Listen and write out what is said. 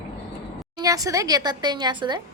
ఏం చేస్తుంది గీతత్త? ఏం చేస్తుంది?